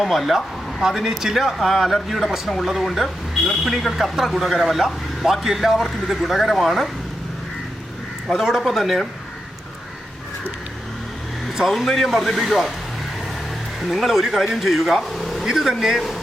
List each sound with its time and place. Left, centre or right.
0.0 s speech: centre
0.8 s speech: centre
8.3 s speech: centre
11.5 s speech: centre
13.9 s speech: centre
15.4 s speech: centre